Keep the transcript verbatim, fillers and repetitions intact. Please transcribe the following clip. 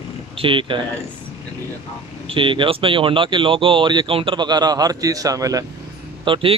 ठीक है। ठीक है, उसमें ये होंडा के लोगो और ये काउंटर वगैरह हर चीज़ शामिल है। तो ठीक।